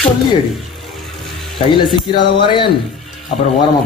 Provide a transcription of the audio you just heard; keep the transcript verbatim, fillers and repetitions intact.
சொல்லி அடி. கையில சிக்கிறாத ஓரையன், அப்புறம் ஓரமா.